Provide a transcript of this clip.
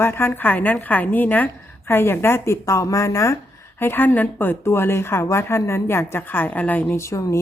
ว่าท่านขายนั่นขายนี่นะ ใครอยากได้ติดต่อมานะ ให้ท่านนั้นเปิดตัวเลยค่ะ ว่าท่านนั้นอยากจะขายอะไรในช่วงนี้